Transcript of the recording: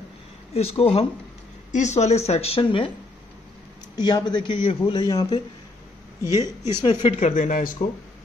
इसको हम इस वाले सेक्शन में, यहाँ पे देखिए ये होल है, यहाँ पे ये इसमें फिट कर देना है इसको।